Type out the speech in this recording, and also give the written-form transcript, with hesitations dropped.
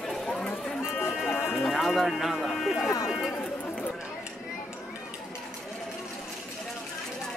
Nada, nada.